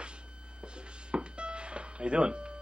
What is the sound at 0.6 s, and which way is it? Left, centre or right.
Music, right.